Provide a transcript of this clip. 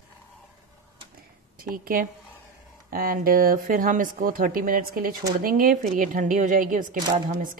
ठीक है। एंड फिर हम इसको 30 मिनट्स के लिए छोड़ देंगे, फिर ये ठंडी हो जाएगी, उसके बाद हम इसके।